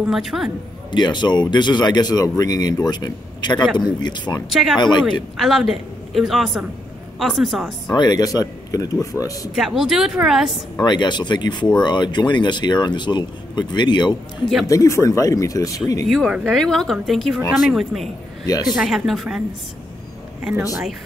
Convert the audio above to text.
Much fun. Yeah, so this is, I guess, is a ringing endorsement. Check out the movie. It's fun. Check out the movie. I liked it. I loved it. It was awesome. Awesome sauce. All right, I guess that's going to do it for us. That will do it for us. All right, guys, so thank you for joining us here on this little quick video. Yep. And thank you for inviting me to the screening. You are very welcome. Thank you for coming with me. Yes. Because I have no friends and no life.